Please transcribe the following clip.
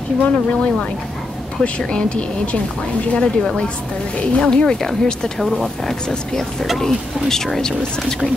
If you want to really like push your anti-aging claims, you got to do at least 30. Oh, here we go. Here's the Total Effects SPF 30 moisturizer with sunscreen.